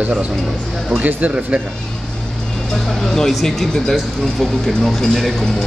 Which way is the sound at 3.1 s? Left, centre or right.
Centre.